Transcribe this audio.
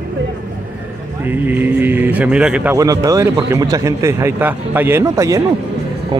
Y se mira que está bueno el pedo, mire, porque mucha gente ahí está, está lleno, está lleno.